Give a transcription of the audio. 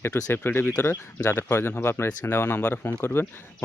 একটু সেফ রেটের ভিতরে। যাদের প্রয়োজন হবে আপনার স্ক্রিন দেওয়া নাম্বারে ফোন করবেন।